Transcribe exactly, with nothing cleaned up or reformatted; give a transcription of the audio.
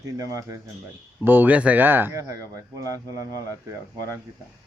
তিনটা মাস হয়েছেন ভাই। বউ গেছে গা? ঠিক আছে গা ভাই, ফুলান ফুলান হলা তুই ফরান কিতা।